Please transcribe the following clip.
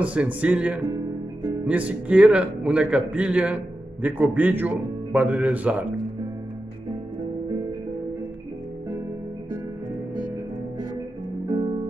Sencilla, ni siquiera una capilla de cobijo para rezar.